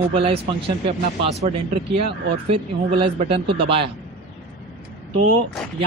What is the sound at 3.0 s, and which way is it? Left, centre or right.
Speech, right.